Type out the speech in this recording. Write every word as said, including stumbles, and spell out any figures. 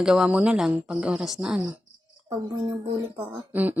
Gawa mo na lang pag oras na ano. Pag binubuli po ako. Mm.